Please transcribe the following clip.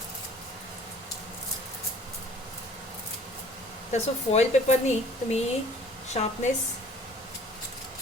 तसं फॉईल पेपरनी तुम्ही शार्पनेस.